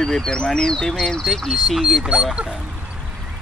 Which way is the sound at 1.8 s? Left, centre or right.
Centre.